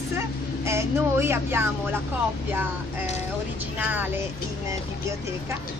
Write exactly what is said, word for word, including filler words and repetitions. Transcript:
Eh, noi abbiamo la copia eh, originale in biblioteca.